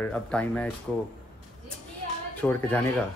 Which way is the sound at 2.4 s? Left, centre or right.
Centre.